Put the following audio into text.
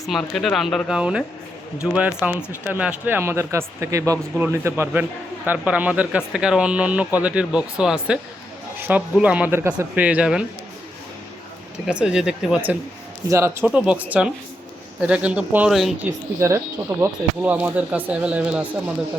মার্কেটের আন্ডারগ্রাউন্ডে জুবায়ের সাউন্ড সিস্টেমে আসলে আমাদের কাছ থেকে এই বক্সগুলো নিতে পারবেন। তারপর আমাদের কাছ থেকে আরও অন্য অন্য কোয়ালিটির বক্সও আছে, সবগুলো আমাদের কাছে পেয়ে যাবেন। ঠিক আছে, এই যে দেখতে পাচ্ছেন, যারা ছোট বক্স চান, এটা কিন্তু 15 ইঞ্চি স্পিকারের ছোট বক্স, এগুলো আমাদের কাছে অ্যাভেলেবেল আছে আমাদের কাছে।